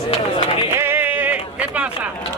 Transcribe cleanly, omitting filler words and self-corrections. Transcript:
¿Qué pasa?